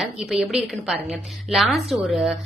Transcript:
இப்போ எப்படி இருக்குன்னு பாருங்க. லாஸ்ட் ஒரு